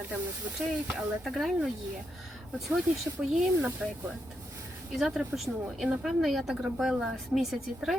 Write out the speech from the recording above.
Дивно звучить, але так реально є. От сьогодні ще поїм, наприклад, і завтра почну. І напевно я так робила з місяці 3.